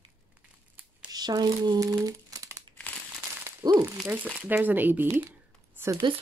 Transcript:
Shiny. Ooh, there's an AB. So this